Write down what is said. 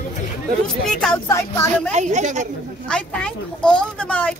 To speak outside Parliament. I thank all my